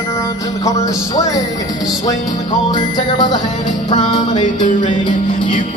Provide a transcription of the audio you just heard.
Her arms in the corner, swing, swing the corner, take her by the hand and promenade the ring. You.